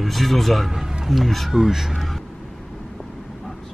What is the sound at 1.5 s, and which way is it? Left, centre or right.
Speech, centre.